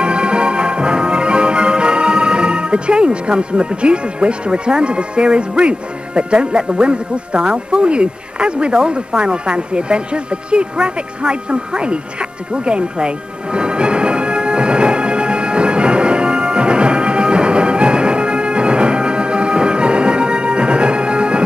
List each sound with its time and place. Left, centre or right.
0.0 s music: right
5.6 s speech: right
7.5 s a sound: right